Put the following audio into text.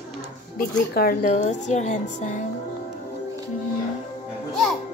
Big Boy Carlos, you're handsome.